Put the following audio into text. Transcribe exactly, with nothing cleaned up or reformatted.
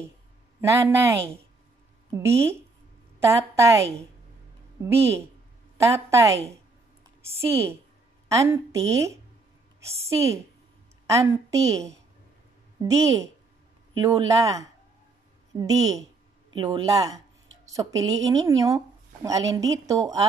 Nanay. B. Tatay. B. Tatay. C. Auntie. C. Auntie. D. Lola. D. Lola. So, piliin ninyo kung alin dito ang